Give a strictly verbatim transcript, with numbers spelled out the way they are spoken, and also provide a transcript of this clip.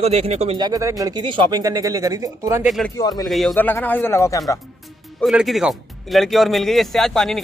को देखने को मिल जाएगा। उधर एक लड़की थी शॉपिंग करने के लिए करी थी, तुरंत एक लड़की और मिल गई है। उधर लगाना भाई, उधर लगाओ कैमरा, वो लड़की दिखाओ, लड़की और मिल गई है। इससे आज पानी।